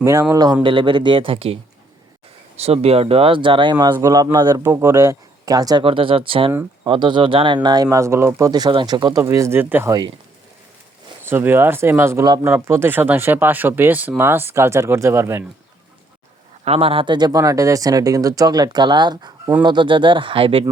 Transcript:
বিনামূল্যে home delivery দিয়ে থাকি। সো ভিউয়ার্স, যারা এই মাছগুলো আপনাদের পুকুরে কালচার করতে চাচ্ছেন অথচ জানেন না এই মাছগুলো প্রতি শতাংশে কত পিস দিতে হয়। সো ভিউয়ার্স, এই মাছগুলো আপনারা প্রতি শতাংশে 500 পিস মাছ কালচার করতে পারবেন। আমার হাতে যে পোনাটি দেখছেন এটি কিন্তু চকলেট কালার, উন্নত জাতের হাইব্রিড।